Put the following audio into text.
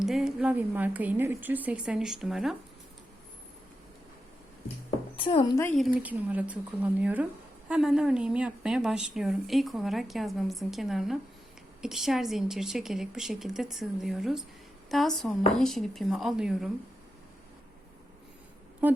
De Lavin marka yine 383 numara. Tığımda 22 numara tığ kullanıyorum. Hemen örneğimi yapmaya başlıyorum. İlk olarak yazmamızın kenarına ikişer zincir çekerek bu şekilde tığlıyoruz. Daha sonra yeşil ipimi alıyorum.